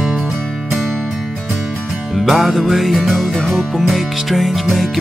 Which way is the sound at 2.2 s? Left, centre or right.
Centre.